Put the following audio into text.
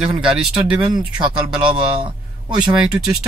যখন গাড়ি স্টার্ট দিবেন সকালবেলা বা ওই সময় একটু চেষ্টা।